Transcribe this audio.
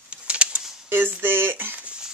is that